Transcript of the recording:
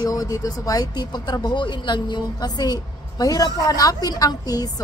Dito sa YT, pagtrabahuin lang nyo kasi mahirap po hanapin ang piso.